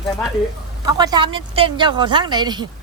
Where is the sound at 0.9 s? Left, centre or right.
Centre.